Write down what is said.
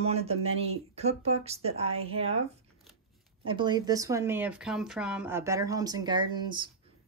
One of the many cookbooks that I have. I believe this one may have come from a Better Homes and Gardens.